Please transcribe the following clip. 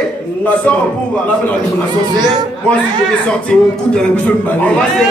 Sors pour la sorcellerie. Moi aussi je vais sortir. Tokutana biso mibale. On va se.